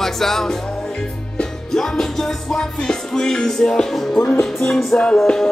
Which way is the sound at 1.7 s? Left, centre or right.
Centre.